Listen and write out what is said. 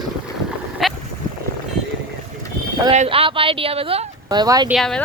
હવે આ પાર્ટી આવે તો, હવે પાર્ટી આવે.